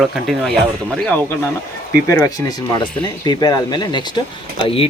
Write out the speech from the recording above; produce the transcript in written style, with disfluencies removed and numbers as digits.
Continue ಆಗಿ ಯಾವ ಇರ್ತವೆ ಮರಿಗೆ, ಅವುಗಳು ನಾನು PPR vaccination ಮಾಡಿಸ್ತೀನಿ. PPR ಆದಮೇಲೆ ನೆಕ್ಸ್ಟ್ ಈ.